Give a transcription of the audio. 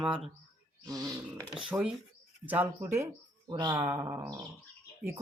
আমার সই জাল করে ওরা।